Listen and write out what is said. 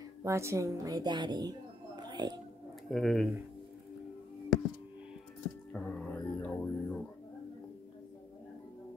Watching my daddy play. Hey. How are you?